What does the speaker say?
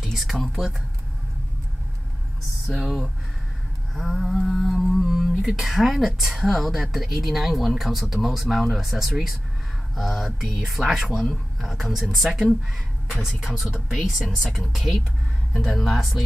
These come with. So you could kind of tell that the 89 one comes with the most amount of accessories. The Flash one comes in second because he comes with a base and a second cape. And then lastly,